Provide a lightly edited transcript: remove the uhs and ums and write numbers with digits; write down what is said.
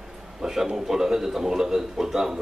מה שאמור פה לרדת, אמור לרדת פה דם.